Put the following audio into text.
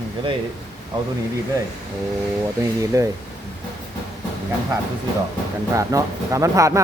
ก็เลยเอาตัวนี้รีดเลย โอ้ตัวนี้รีดเลย กันพลาดซื่อๆดอก กันพลาดเนาะถ้ามันพลาดมา